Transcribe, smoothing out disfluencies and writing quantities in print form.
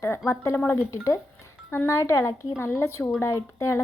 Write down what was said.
വത്തലമുളക് ഇട്ടിട്ട് നന്നായിട്ട് ഇളക്കി നല്ല ചൂടായിട്ട്.